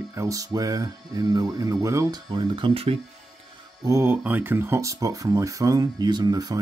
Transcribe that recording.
elsewhere in the world or in the country, or I can hotspot from my phone using the